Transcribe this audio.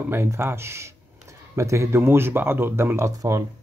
ما ينفعش، ما تهدموش بعض قدام الأطفال.